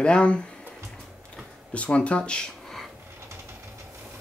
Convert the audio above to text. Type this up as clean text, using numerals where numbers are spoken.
Down, just one touch.